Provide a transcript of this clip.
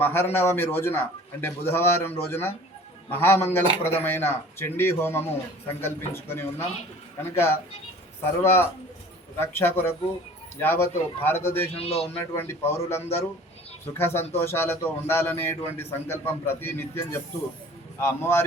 మహర్నవమి రోజున అంటే బుధవారం రోజున మహామంగళప్రదమైన చండీ హోమము సంకల్పించుకొని ఉన్నాం. కనుక సర్వ రక్ష కొరకు యావత్ భారతదేశంలో ఉన్నటువంటి పౌరులందరూ సుఖ సంతోషాలతో ఉండాలనేటువంటి సంకల్పం ప్రతి నిత్యం చెప్తూ ఆ అమ్మవారి.